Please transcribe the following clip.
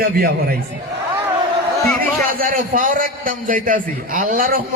বিয়া করাইছি। 30,000 পাও রাখতাম যাইতাছি, আল্লাহ।